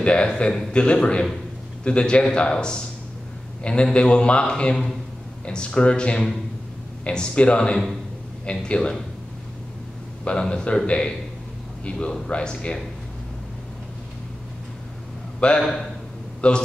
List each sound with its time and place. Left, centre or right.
0.0 s a man's voice: left
10.2 s a man's voice: centre
12.3 s a man's voice: centre
15.6 s a man's voice: centre
16.3 s a man's voice: centre